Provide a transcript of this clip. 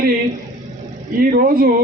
ఈరోజు.